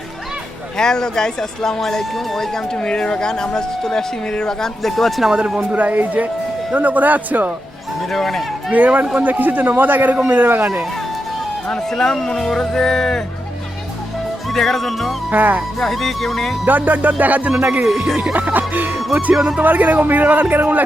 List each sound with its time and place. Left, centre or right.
0.8 s speech: centre
2.7 s speech: left; by 5.2 s centre
5.7 s a man's voice: right
8.1 s speech: centre
8.7 s a man's voice: right
11.7 s speech: centre
14.5 s speech: centre
15.3 s a man's voice: right
15.8 s speech: centre
16.6 s a man's voice: right
19.3 s music: centre
19.6 s a man's voice: right